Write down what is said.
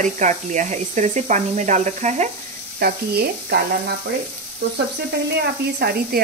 काट लिया है, इस तरह से पानी में डाल रखा है ताकि ये काला ना पड़े। तो सबसे पहले आप ये सारी तैयारी।